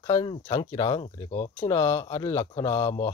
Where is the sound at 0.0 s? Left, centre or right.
Centre.